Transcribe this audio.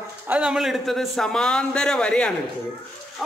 അത് നമ്മൾ എടുത്തത് സമാന്തര വരയാണ് എടുത്തത്.